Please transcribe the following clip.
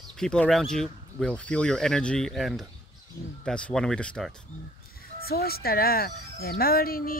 People around you will feel your energy, and that's one way to start. そうしたら、周りに。